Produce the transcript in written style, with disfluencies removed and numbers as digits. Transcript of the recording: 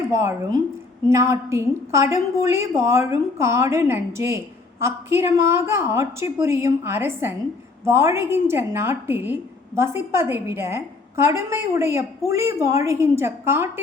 வாழும் நாட்டின் கடும்புலி வாழும் காடு நன்றே. அக்கிரமாக ஆட்சி புரியும் அரசன் வாழுகின்ற நாட்டில் வசிப்பதை விட கடுமை உடைய புலி வாழுகின்ற காட்டில்.